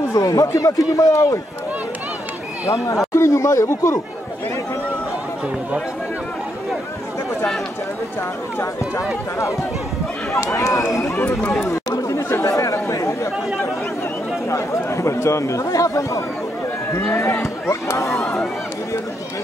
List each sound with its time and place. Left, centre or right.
0.1 s speech: left
3.1 s speech: left
10.3 s speech: left
11.7 s chatter: left
12.2 s chatter: left
12.5 s chatter: left
14.9 s speech: left